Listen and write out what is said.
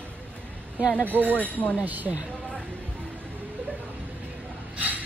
Yan, nagwo-work muna siya.